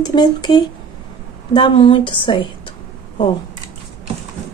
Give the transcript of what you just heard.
Mesmo que dá muito certo, ó.